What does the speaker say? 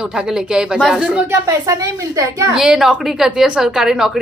उठा के लेके आई बाजार से। मजदूर को क्या पैसा नहीं मिलता है क्या? ये नौकरी करती है, सरकारी नौकरी।